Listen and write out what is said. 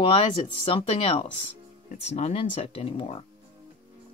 Otherwise, it's something else. It's not an insect anymore.